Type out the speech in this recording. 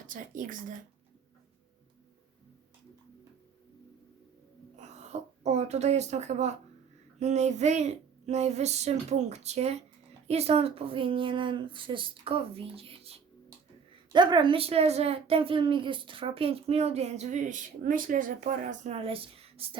XD. O, tutaj jestem chyba na najwyższym punkcie i stąd powinienem wszystko widzieć. Dobra, myślę, że ten filmik już trwa 5 minut, więc myślę, że pora znaleźć.